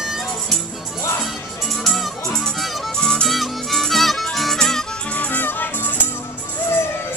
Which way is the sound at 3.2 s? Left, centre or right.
Centre.